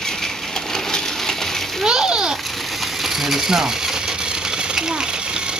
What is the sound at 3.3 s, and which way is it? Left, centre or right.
Speech, centre.